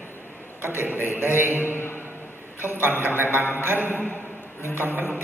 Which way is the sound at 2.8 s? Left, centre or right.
Right.